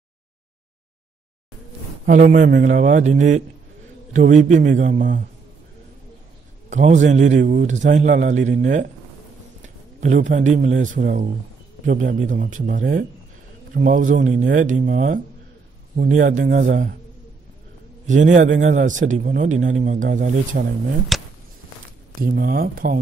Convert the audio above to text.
အားလုံးပဲမင်္ဂလာပါ။ဒီနေ့ Adobe PageMaker မှာခေါင်းစဉ်လေးတွေကိုဒီဇိုင်းလှလှလေးတွေနဲ့ဘယ်လိုဖန်တီးမလဲဆိုတာကိုပြောပြပေးတော့မှာဖြစ်ပါတယ်။ပထမဆုံးအနေနဲ့ဒီမှာဟိုနေ့ကသင်ခန်းစာအရင်နေ့ကသင်ခန်းစာဆက်ဒီပေါ့နော်။ဒီနားလေးမှာကာစာလေးချလိုက်မယ်။ဒီမှာဖောင်